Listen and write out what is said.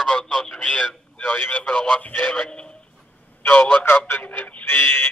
About social media is, even if I don't watch a game, I can look up and see.